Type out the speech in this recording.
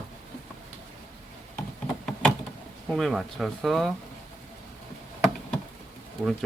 홈에 맞춰서 오른쪽.